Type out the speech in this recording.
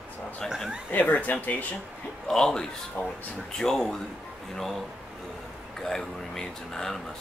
Ever a temptation? Always. Always. And Joe, you know, the guy who remains anonymous.